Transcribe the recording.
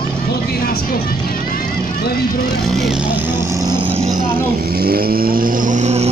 Velký náskok levý proudavky, ale pravou se to snaží dotáhnout.